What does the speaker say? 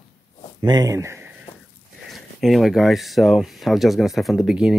Man. Anyway, guys, so I'm just gonna start from the beginning.